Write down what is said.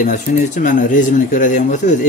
Emas. Shuning uchun mana rejimini ko'radigan bo'lsak, o'zi.